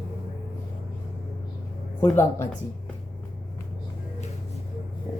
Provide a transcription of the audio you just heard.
골반까지.